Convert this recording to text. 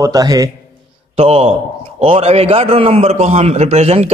होता है। तो और एवोगाड्रो नंबर को हम रिप्रेजेंट।